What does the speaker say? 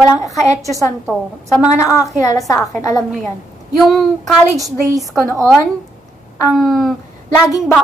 Walang ka-etchosan to. Sa mga nakakakilala sa akin, alam nyo yan. Yung college days ko noon, ang laging